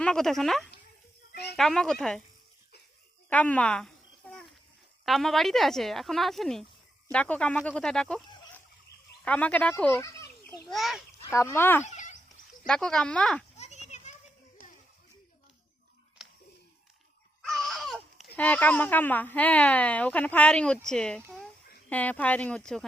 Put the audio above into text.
কাম্মা কোথায় সোনা? কাম্মা কোথায়? কাম্মা, কাম্মা বাড়িতে আছে, এখনো আসেনি। ডাকো কাম্মাকে, কোথায় ডাকো? কাম্মাকে ডাকো, কাম্মা ডাকো, কাম্মা। হ্যাঁ কাম্মা, কাম্মা, হ্যাঁ ওখানে ফায়ারিং হচ্ছে, হ্যাঁ ফায়ারিং হচ্ছে ওখানে।